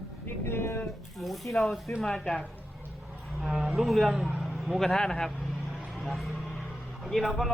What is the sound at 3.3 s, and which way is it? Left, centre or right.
A man's voice, centre.